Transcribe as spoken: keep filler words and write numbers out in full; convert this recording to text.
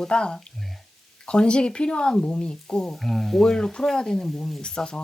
보다 네. 건식이 필요한 몸이 있고 음. 오일로 풀어야 되는 몸이 있어서.